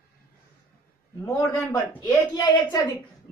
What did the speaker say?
More than one, एक या एक से अधिक।